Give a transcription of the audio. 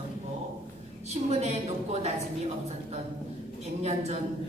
없고 신분의 높고 낮음이 없었던 100년 전.